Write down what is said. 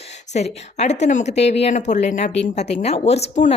சரி, அடுத்து நமக்கு தேவையான பொருள் என்ன அப்படின்னு பார்த்தீங்கன்னா, ஒரு ஸ்பூன்.